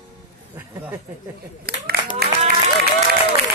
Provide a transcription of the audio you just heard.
תודה.